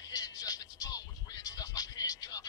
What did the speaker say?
Head just explode with red stuff. I handcuff.